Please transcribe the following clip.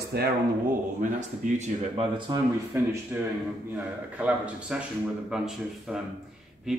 It's there on the wall. I mean, that's the beauty of it. By the time we finish doing, you know, a collaborative session with a bunch of people,